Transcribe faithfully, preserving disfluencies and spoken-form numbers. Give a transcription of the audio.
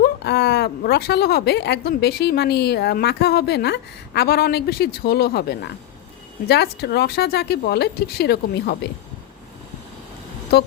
রসালো হবে, একদম বেশি মানে মাখা হবে না, আবার অনেক বেশি ঝোলও হবে না, জাস্ট রসা যাকে বলে ঠিক সেরকমই হবে। তো।